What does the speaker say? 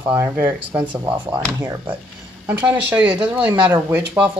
Iron, very expensive waffle iron here, but I'm trying to show you it doesn't really matter which waffle